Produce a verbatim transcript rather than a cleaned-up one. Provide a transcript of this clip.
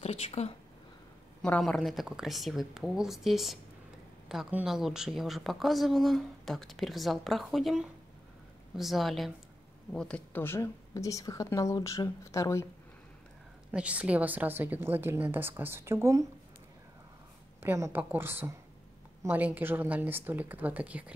Люстрочка. Мраморный такой красивый пол здесь. Так, ну на лоджии я уже показывала. Так, теперь в зал проходим. В зале. Вот это тоже здесь выход на лоджию, второй. Значит, слева сразу идет гладильная доска с утюгом. Прямо по курсу маленький журнальный столик, два таких.